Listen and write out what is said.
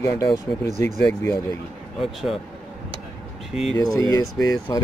घंटा है, उसमें फिर जिग जैग भी आ जाएगी। अच्छा ठीक। जैसे ये इस पे सारे।